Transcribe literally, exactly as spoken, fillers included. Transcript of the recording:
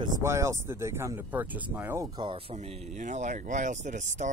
Because why else did they come to purchase my old car from me? You know, like, why else did a star